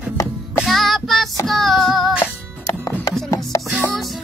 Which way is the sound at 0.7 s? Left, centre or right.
Centre.